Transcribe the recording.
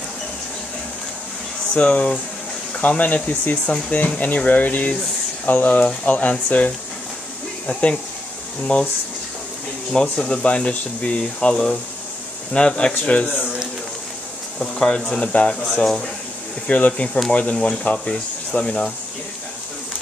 So comment if you see something, any rarities, I'll answer. I think most of the binders should be hollow, and I have extras of cards in the back, so if you're looking for more than one copy, just let me know.